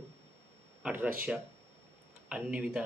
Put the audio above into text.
అటు రష్యా అన్ని విధాల.